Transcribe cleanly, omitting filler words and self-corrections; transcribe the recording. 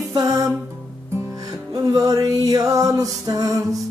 Fam. Men var är jag någonstans?